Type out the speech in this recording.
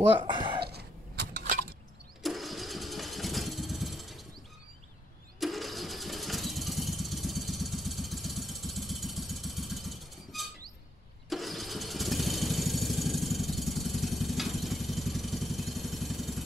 What?